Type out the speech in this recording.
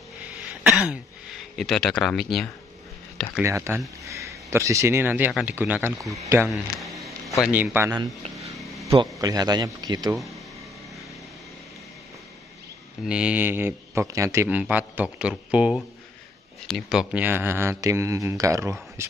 Itu ada keramiknya, udah kelihatan. Terus di sini nanti akan digunakan gudang penyimpanan box, kelihatannya begitu. Ini boxnya tim 4, box turbo. Ini boxnya tim gak roh.